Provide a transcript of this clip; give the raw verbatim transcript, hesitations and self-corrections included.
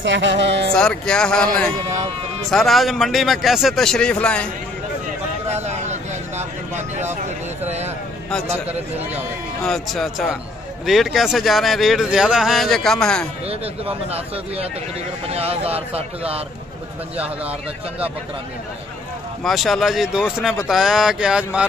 Sir, क्या हाल है? Sir, आज मंडी में कैसे तशरीफ लाए? बकरा लेने लगे हैं जनाब, कुर्बानी वास्ते देख रहे हैं। अच्छा। अल्लाह करे मिल जावे। अच्छा अच्छा रेट कैसे जा रहे हैं? रेट ज़्यादा हैं या कम हैं? रेट इस दफा मुनासिब ही है, तकरीबन पचास हज़ार, साठ हज़ार, पचवंजा हज़ार का चंगा बकरा मिल रहा है। माशाल्लाह जी, दोस्त ने बताया कि आज।